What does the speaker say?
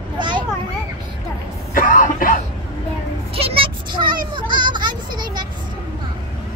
Right? Okay, next time, I'm sitting next to Mom.